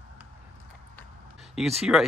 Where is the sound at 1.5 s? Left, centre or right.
Centre.